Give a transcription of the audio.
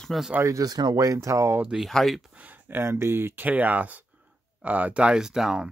Or are you just going to wait until the hype and the chaos dies down?